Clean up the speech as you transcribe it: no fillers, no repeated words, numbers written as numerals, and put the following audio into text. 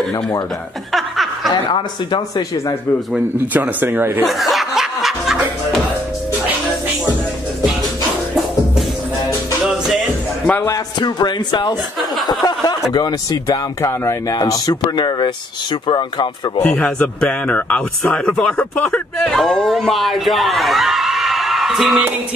No more of that. And honestly, don't say she has nice boobs when Jonah's sitting right here. You know what I'm saying? My last two brain cells. I'm going to see DomCon right now. I'm super nervous, super uncomfortable. He has a banner outside of our apartment. Oh my God. Team meeting.